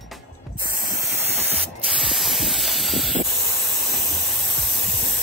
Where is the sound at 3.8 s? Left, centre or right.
Centre.